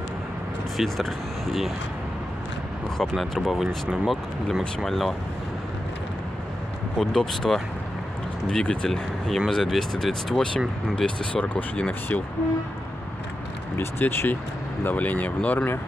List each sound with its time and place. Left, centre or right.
0.7 s speech: centre
3.0 s speech: centre
7.0 s speech: centre
13.7 s speech: left